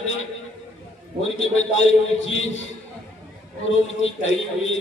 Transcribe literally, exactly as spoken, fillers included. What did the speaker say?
उनकी बताई हुई चीज और उनकी कही हुई।